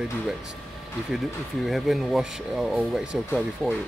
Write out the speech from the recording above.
Already waxed. If you haven't washed or waxed your car before, it